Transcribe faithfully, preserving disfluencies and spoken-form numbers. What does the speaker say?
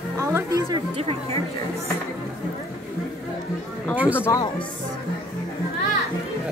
All of these are different characters. All of the balls.